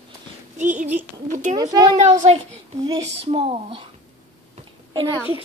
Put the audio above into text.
There was one that was like this small, and I kicked.